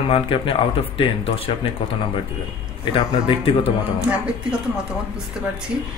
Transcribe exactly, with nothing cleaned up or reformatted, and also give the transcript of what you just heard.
মানকে আপনি out of ten, দশে আপনি কত নাম্বার দিবেন? এটা আপনার ব্যক্তিগত মতামত। হ্যাঁ, ব্যক্তিগত মতামত, বুঝতে পারছি।